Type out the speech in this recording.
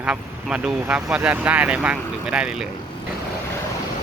ครับ มาดูครับว่าจะได้อะไรมั่งหรือไม่ได้เลยเลย